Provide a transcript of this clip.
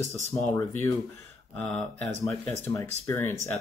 Just a small review as to my experience at